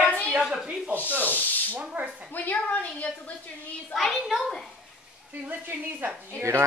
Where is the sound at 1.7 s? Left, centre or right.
Right.